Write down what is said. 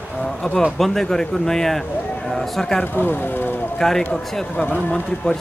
अब बन्दै गरेको नयाँ सरकारको कार्यकक्ष अथवा भनौँ मन्त्री।